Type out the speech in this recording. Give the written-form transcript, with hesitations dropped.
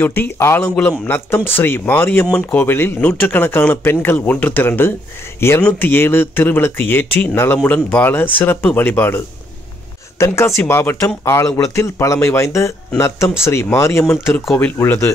ஒட்டி ஆலங்குளம் நத்தம் ஸ்ரீ மாரியம்மன் கோவிலில் நூற்றுக்கணக்கான பெண்கள் ஒன்று திரண்டு 207 திருவிளக்கு ஏற்றி நலமுடன் வாழ சிறப்பு வழிபாடு. தென்காசி மாவட்டம் ஆலங்குளத்தில் பழமை வாய்ந்த நத்தம் ஸ்ரீ மாரியம்மன் திருக்கோவில் உள்ளது.